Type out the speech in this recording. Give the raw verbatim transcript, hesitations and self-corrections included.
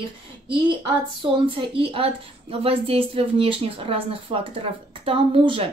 И от солнца, и от воздействия внешних разных факторов. К тому же,